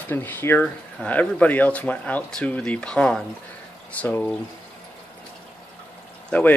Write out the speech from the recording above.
In here, everybody else went out to the pond, so that way.